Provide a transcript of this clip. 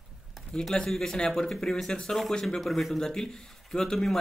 E class education ॲपवरती previous year सर्व question paper भेटून जातील किंवा तुम्ही.